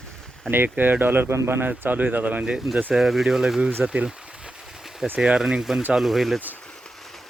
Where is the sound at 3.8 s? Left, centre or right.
Right.